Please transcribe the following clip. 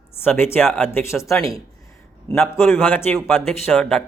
सभेच्या अध्यक्षस्थानी नागपूर विभागाचे उपाध्यक्ष डॉ.